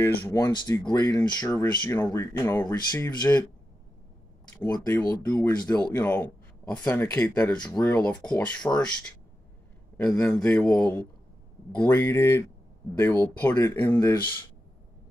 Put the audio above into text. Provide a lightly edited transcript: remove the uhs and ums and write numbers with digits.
Is once the grading service, receives it, what they will do is they'll, authenticate that it's real, of course, first, and then they will grade it. They will put it in this